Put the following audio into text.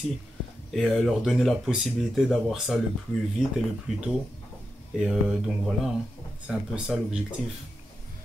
Et leur donner la possibilité d'avoir ça le plus vite et le plus tôt. Et donc voilà, hein, c'est un peu ça l'objectif.